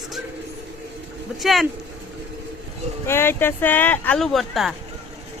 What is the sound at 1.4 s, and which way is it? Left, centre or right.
Speech, centre.